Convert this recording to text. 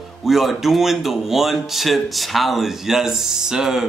We are doing the one chip challenge. Yes, sir.